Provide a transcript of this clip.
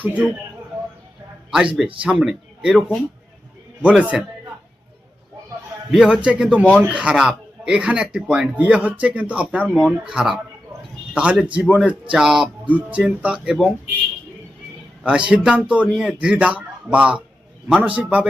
সুযোগ আসবে সামনে, এরকম বলেছেন। বিয়ে হচ্ছে কিন্তু মন খারাপ, এখানে একটি পয়েন্ট, বিয়ে হচ্ছে কিন্তু আপনার মন খারাপ। তাহলে জীবনের চাপ, দুশ্চিন্তা এবং সিদ্ধান্ত নিয়ে দ্বিধা বা মানসিকভাবে।